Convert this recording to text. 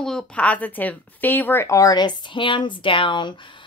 Positive favorite artist, hands down.